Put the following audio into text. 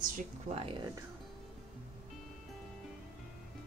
Required.